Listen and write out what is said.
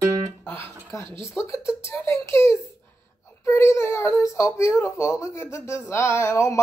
Oh, gosh, just look at the tuning keys. How pretty they are. They're so beautiful. Look at the design. Oh my.